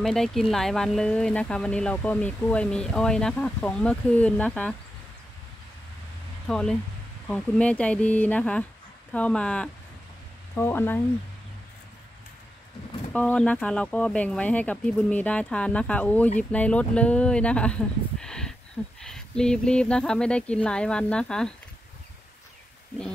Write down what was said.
ไม่ได้กินหลายวันเลยนะคะ วันนี้เราก็มีกล้วยมีอ้อยนะคะ ของเมื่อคืนนะคะ ทอดเลยของคุณแม่ใจดีนะคะ เข้ามา ทอดอะไร ป้อนนะคะ เราก็แบ่งไว้ให้กับพี่บุญมีได้ทานนะคะโอ้หยิบในรถเลยนะคะ รีบๆนะคะ ไม่ได้กินหลายวันนะคะ นี่